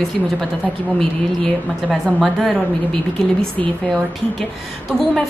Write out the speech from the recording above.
इसलिए मुझे पता था कि वो मेरे लिए मतलब as a mother और मेरे बेबी के लिए भी सेफ़ है और ठीक है, तो वो मैं।